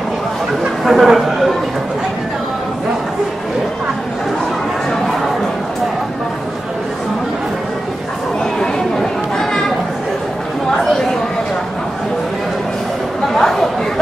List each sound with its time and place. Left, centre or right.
0.8 s speech: centre
13.4 s chatter: centre